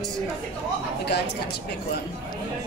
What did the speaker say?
We're going to catch a big one.